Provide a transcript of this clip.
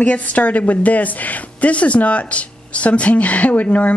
Get started with this. This is not something I would normally